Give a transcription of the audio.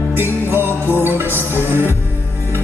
Invoco le stelle.